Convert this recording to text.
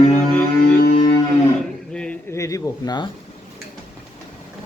Ready বকনা।